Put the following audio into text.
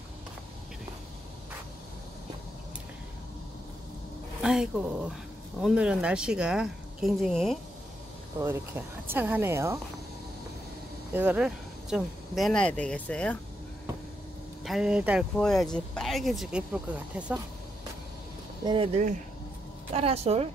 아이고, 오늘은 날씨가 굉장히 또 이렇게 화창하네요. 이거를 좀 내놔야 되겠어요. 달달 구워야지 빨개지고 예쁠 것 같아서. 얘네들 까라솔.